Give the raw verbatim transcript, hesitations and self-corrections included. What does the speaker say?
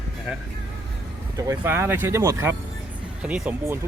นะฮะ กระจกไฟฟ้าอะไรใช้ได้หมดครับ คันนี้สมบูรณ์ทุก